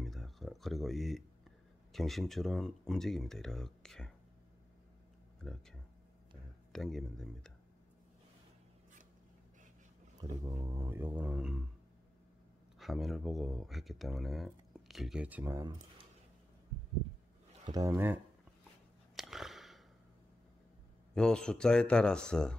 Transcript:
그리고 이 경심줄은 움직입니다. 이렇게 당기면 됩니다. 그리고 요거는 화면을 보고 했기 때문에 길게 했지만, 그 다음에 요 숫자에 따라서